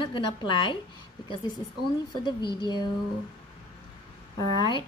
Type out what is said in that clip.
Not gonna apply because this is only for the video. Alright.